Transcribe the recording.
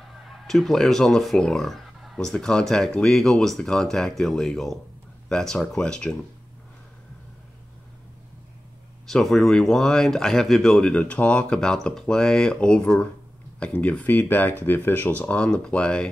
Two players on the floor. Was the contact legal? Was the contact illegal? That's our question. So if we rewind, I have the ability to talk about the play over. I can give feedback to the officials on the play.